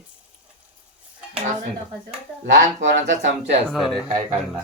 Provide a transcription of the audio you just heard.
लहान पोरांचा चमचा असतो रे, काय करणार.